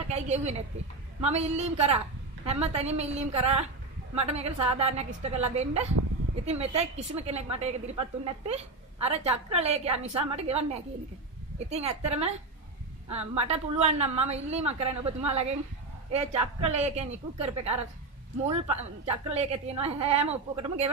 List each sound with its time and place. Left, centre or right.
0.1 s a woman's voice: centre